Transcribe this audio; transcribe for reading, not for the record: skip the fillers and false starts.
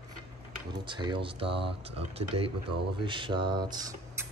Little tails docked, up to date with all of his shots.